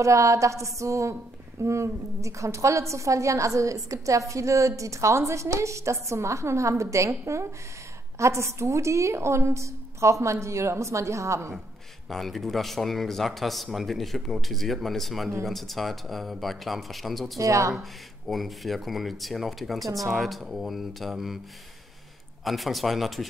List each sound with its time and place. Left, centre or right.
0.0 s a woman's voice: right
12.1 s speech: centre
17.4 s a woman's voice: right
18.3 s speech: centre
22.4 s speech: centre